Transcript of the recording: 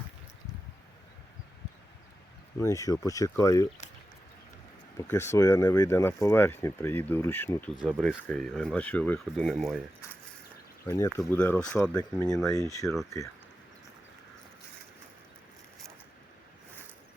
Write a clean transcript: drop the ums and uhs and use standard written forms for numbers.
Ну і що, почекаю, поки соя не вийде на поверхню, приїду вручну тут забризкаю його, іначе виходу немає. А ні, то буде розсадник мені на інші роки.